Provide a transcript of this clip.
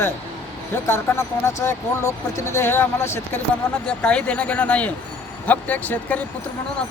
हे कारखाना कोणाचा आहे, कोण लोकप्रतिनिधी आहे, हे आम्हाला शेतकरी बांधवांना काही देणं घेणं नाही आहे. फक्त एक शेतकरी पुत्र म्हणून.